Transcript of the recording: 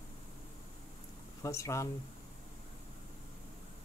First run.